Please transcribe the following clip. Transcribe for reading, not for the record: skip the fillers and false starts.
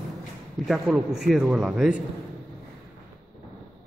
Uite acolo cu fierul ăla, vezi?